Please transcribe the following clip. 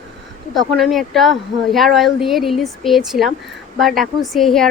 তো তখন আমি একটা হেয়ার অয়েল দিয়ে রিলিজ পেয়েছিলাম, বাট এখন সেই হেয়ার